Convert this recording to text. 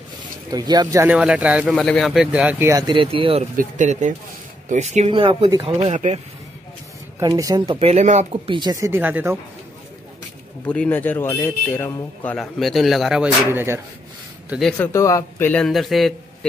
तो ये अब जाने वाला ट्रायल पे, मतलब यहाँ पे ग्राहकी आती रहती है और बिकते रहते हैं। तो इसकी भी मैं आपको दिखाऊंगा यहाँ पे कंडीशन। तो पहले मैं आपको पीछे से दिखा देता हूँ। बुरी नज़र वाले तेरा मुंह काला, मैं तो नहीं लगा रहा भाई बुरी नज़र। तो देख सकते हो आप, पहले अंदर से।